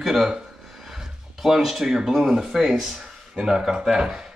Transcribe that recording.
Could have plunged till you're blue in the face and not got that.